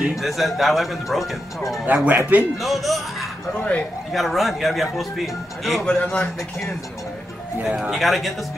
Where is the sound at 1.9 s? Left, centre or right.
Right.